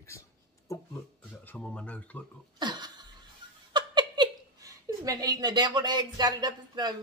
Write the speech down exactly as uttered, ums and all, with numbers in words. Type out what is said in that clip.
Oh, look, I got some on my nose. Look, look. He's been eating the deviled eggs, got it up his nose.